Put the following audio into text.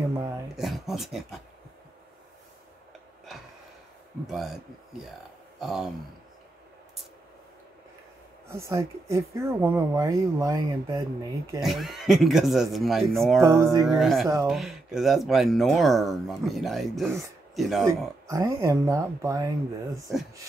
TMI. But yeah. I was like, if you're a woman, why are you lying in bed naked? Because that's my norm. Exposing yourself. Because that's my norm. I mean, I just, you know. Like, I am not buying this.